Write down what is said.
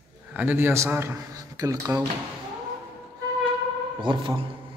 على اليسار كنلقاو غرفة.